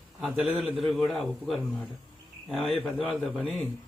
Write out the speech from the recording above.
ఆ తల్లిదండ్రులు ఇద్దరు కూడా ఒప్పుకోరన్నమాట. ఏమయ్యే పెద్దవాళ్ళతో పని.